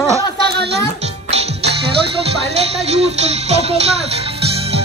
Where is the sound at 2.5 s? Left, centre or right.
Right.